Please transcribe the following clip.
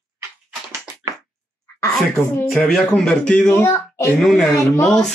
Se había convertido en una hermosa.